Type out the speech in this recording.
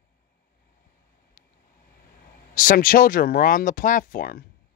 Some children were on the platform.